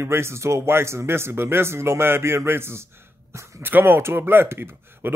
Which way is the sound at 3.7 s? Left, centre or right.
Right.